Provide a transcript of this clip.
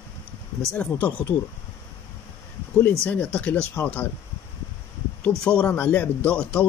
المسألة في منتهى الخطورة. كل إنسان يتقي الله سبحانه وتعالى. طب فورا عن لعب الطاولة.